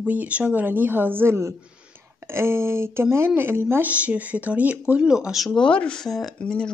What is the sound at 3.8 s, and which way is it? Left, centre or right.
Speech, right.